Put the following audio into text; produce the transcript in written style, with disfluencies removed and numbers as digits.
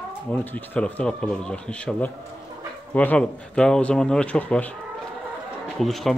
Onun için iki tarafta kapalı olacak inşallah. Bakalım. Daha o zamanlara çok var. Kuluçka.